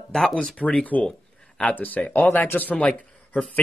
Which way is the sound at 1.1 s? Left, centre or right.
Centre.